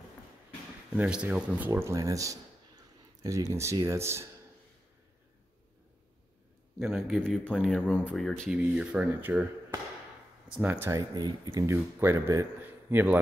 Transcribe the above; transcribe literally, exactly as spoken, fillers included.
And there's the open floor plan. It's, as you can see, that's gonna give you plenty of room for your T V, your furniture. It's not tight. You, you can do quite a bit. You have a lot